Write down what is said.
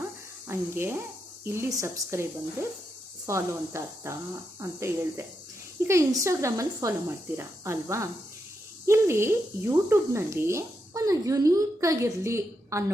ಹಂಗೆ ಇಲ್ಲಿ ಸಬ್ಸ್ಕ್ರೈಬ್ ಅಂದರೆ ಫಾಲೋ ಅಂತ ಅರ್ಥ ಅಂತ ಹೇಳಿದೆ. ಈಗ ಇನ್ಸ್ಟಾಗ್ರಾಮಲ್ಲಿ ಫಾಲೋ ಮಾಡ್ತೀರಾ ಅಲ್ವಾ? ಇಲ್ಲಿ ಯೂಟ್ಯೂಬ್ನಲ್ಲಿ ಒಂದು ಯುನೀಕಾಗಿರಲಿ ಅನ್ನೋ.